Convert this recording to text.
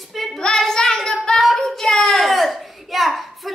Wij zijn de Poppetjes! Ja,